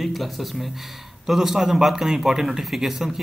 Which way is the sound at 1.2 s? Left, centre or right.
Centre.